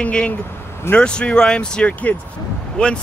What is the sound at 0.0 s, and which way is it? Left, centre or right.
Speech, centre.